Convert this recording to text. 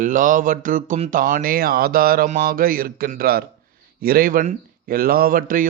எல்லாவற்றுக்கும் தானே ஆதாரமாக இருக்கின்றார். இறைவன் எல்லாவற்றையும்.